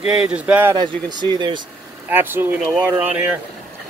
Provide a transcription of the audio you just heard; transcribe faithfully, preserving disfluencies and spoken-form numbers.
Gauge is bad. As you can see, there's absolutely no water on here.